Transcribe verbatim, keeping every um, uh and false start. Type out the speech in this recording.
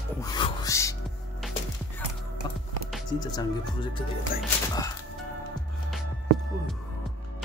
오휴, 씨. 진짜 장기 프로젝트 되겠다 이거. 아. 어휴.